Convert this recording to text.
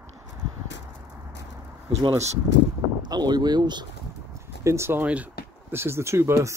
As well as alloy wheels. Inside, this is the two-berth.